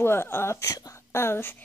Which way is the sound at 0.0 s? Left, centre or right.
Left.